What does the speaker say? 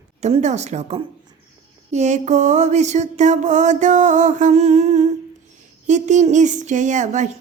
9వ శ్లోకం. ఏకో విశుద్ధ బోధోహం ఇతి నిశ్చయ.